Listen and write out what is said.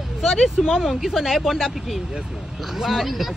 So this small monkey so na e born that pikin? Yes, ma'am. One.